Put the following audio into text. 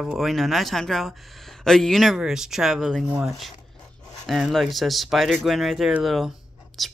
Or no, not time travel, a universe traveling watch. And look, it says Spider-Gwen right there, a little.